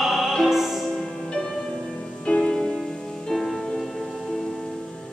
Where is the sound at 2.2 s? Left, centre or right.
Left.